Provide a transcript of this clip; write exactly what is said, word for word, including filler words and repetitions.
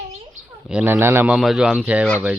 એના નાના મામા જો આમથી આવ્યા ભાઈ.